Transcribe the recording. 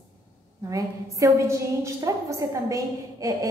Não é? Ser obediente, será que você também